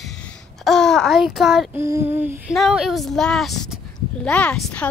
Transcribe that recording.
I got, no, it was last